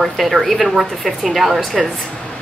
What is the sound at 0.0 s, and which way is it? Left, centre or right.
A woman's voice, centre.